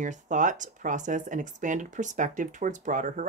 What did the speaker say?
Your thought process and expanded perspective towards broader horizons.